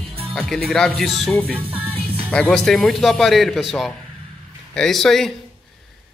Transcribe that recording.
Aquele grave de sub. Mas gostei muito do aparelho, pessoal. É isso aí.